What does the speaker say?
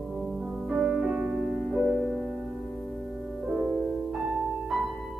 (no speech)